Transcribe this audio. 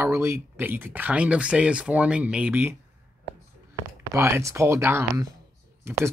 Hourly that you could kind of say is forming, maybe. But it's pulled down. If this